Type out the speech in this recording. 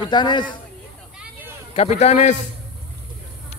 Capitanes. Capitanes.